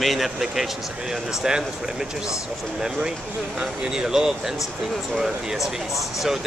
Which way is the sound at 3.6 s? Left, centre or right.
Centre.